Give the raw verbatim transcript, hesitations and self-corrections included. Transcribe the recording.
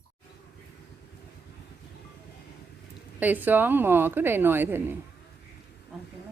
ได้สองหม้อคือได้หน่อยเท่านี้ เอาสิ